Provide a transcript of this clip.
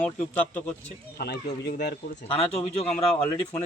উত্তপ্ত করছে। থানায় কি অভিযোগ দায়ের করেছেন? থানাতে অভিযোগ আমরা অলরেডি ফোনে।